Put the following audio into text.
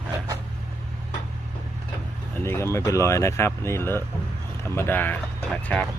อันนี้ก็ไม่เป็นรอยนะครับ นี่เลอะ ธรรมดานะครับ